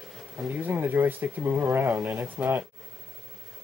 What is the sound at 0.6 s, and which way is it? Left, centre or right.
Speech, right.